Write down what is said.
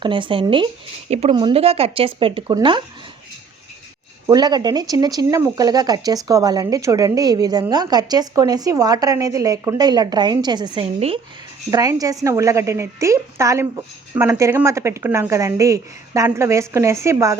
చేసుకునేసేయండి. ఇప్పుడు ముందుగా కట్ చేసి పెట్టుకున్న ఉల్లగడ్డని చిన్న చిన్న ముక్కలుగా కట్ చేసుకోవాలండి. చూడండి, ఈ విధంగా కట్ చేసుకునేసి వాటర్ అనేది లేకుండా ఇలా డ్రైన్ చేసేసేయండి. డ్రైన్ చేసిన ఉల్లగడ్డని ఎత్తి తాలింపు మనం తిరగమాత పెట్టుకున్నాం కదండి, దాంట్లో వేసుకునేసి బాగా.